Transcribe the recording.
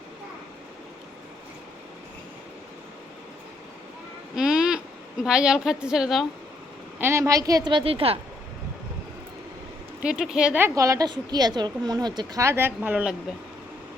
ভাই জল খাচ্ছে, ছেড়ে দাও। এনে ভাই খেয়েছে বা তুই খা। তুই একটু খেয়ে দেখ, গলাটা শুকিয়ে আছে ওরকম মনে হচ্ছে, খা দেখ ভালো লাগবে।